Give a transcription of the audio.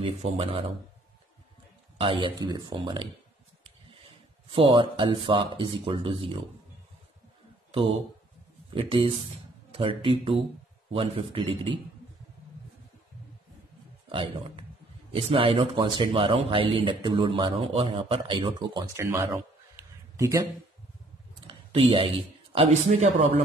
Waveform बना रहा हूं, IR की वेवफॉर्म बनाई for alpha is equal to 0, तो it is 30 to 150 degree I naught। इसमें आई not constant मार रहा हूं, highly inductive load मार रहा हूं और यहाँ पर आई नॉट को कांस्टेंट मार रहा हूं, ठीक है। तो ये आएगी। अब इसमें क्या प्रॉब्लम